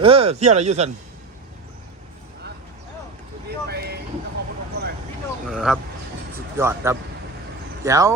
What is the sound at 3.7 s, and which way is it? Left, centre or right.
Vehicle, right.